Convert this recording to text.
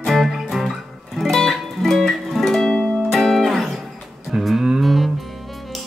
ふん。